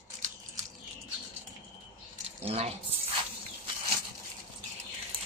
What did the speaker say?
Nai.